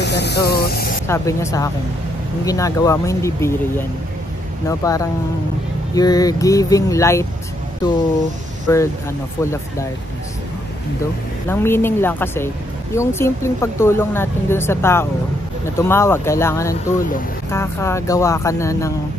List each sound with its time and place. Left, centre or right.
0.0 s speech: left
1.0 s speech: centre
8.7 s speech: centre
11.4 s speech: centre